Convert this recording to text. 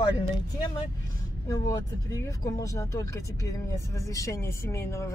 Темы. Вот, прививку можно только теперь мне с разрешения семейного.